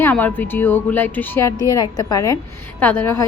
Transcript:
আমার ভিডিওগুলো একটু শেয়ার দিয়ে রাখতে পারেন, তাদেরও।